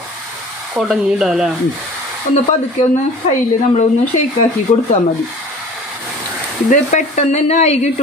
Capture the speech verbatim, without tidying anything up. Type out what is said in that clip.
കുടഞ്ഞിടാല്ലേ? ഒന്ന് പതുക്കെ ഒന്ന് കയ്യിൽ നമ്മളൊന്ന് ഷേക്കാക്കി കൊടുത്താൽ മതി. ഇത് പെട്ടെന്ന് തന്നെ ആയി കിട്ടും.